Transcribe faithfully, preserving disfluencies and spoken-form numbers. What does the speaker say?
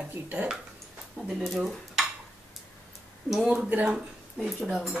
ആക്കിയിട്ട് അതിലൊരു നൂറ് ഗ്രാം നെയ്യ് ചൂടാകുമ്പോൾ.